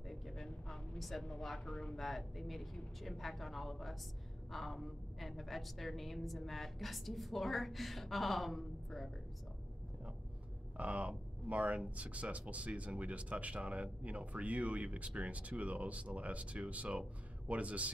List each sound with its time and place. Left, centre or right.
0.1 s a sound: centre
1.2 s a woman's voice: centre
10.8 s speech: right